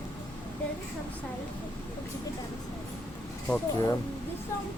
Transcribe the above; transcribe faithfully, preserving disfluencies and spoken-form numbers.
There is some size, some bigger than size. Okay. So um, this song.